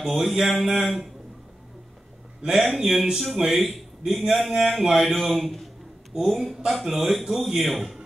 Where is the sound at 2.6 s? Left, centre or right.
Centre.